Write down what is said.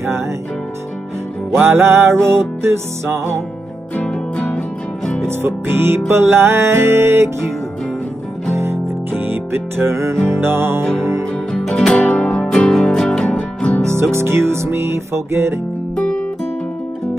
Kind. While I wrote this song, it's for people like you that keep it turned on. So excuse me for getting.